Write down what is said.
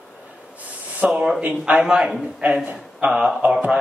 So in iMind and our